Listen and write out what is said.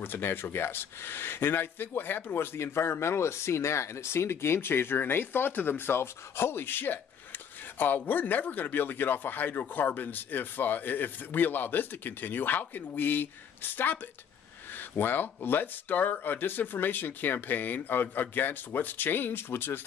Worth of natural gas. And I think what happened was the environmentalists seen that, and it seemed a game changer, and they thought to themselves, holy shit, we're never going to be able to get off of hydrocarbons if we allow this to continue. How can we stop it? Well, let's start a disinformation campaign against what's changed, which is